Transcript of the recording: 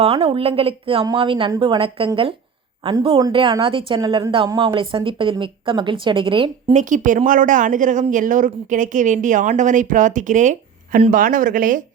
ஆன உள்ளங்களுக்கு அம்மாவின் அன்பு வணக்கங்கள். அன்பு ஒன்றே அனாதை சேனல்லிருந்து அம்மா உங்களை சந்திப்பதில் மிக்க மகிழ்ச்சி அடைகிறேன். இன்னைக்கு பெருமாளோட அனுகிரகம் எல்லோருக்கும் கிடைக்க வேண்டி ஆண்டவனை பிரார்த்திக்கிறேன். அன்பானவர்களே,